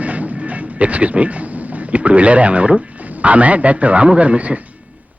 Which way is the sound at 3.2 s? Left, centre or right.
Right.